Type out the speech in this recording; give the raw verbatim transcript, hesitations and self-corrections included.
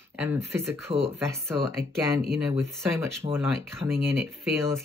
um, physical vessel. Again, you know, with so much more light coming in, it feels